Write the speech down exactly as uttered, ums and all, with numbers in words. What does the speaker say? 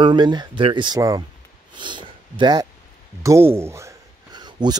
Their Islam. That goal was